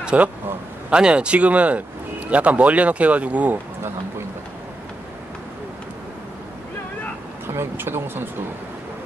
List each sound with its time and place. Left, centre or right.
0.0 s a man's voice: centre
7.4 s speech: right